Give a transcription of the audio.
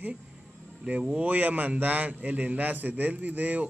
Le voy a mandar el enlace del video.